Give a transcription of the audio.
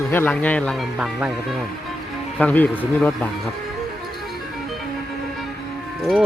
เฮือนหลังใหญ่หลังนั้นบังไว้ครับพี่น้อง ทางพี้ก็สิมีรถบังครับ โอ้